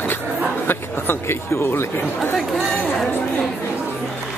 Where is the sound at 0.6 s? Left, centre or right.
Left.